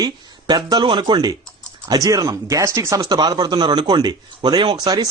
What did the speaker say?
పెద్దలు అనుకోండి, అజీర్ణం, గ్యాస్ట్రిక్ సమస్య బాధపడుతున్నారు అనుకోండి, ఉదయం ఒకసారి,